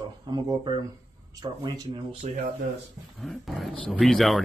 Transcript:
So I'm gonna go up there and start winching, and we'll see how it does. All right. So he's already